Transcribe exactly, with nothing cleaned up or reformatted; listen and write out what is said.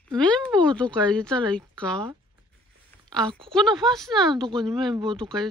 綿棒とか入れたらいいか。あ、ここのファスナーのとこに綿棒とか入れ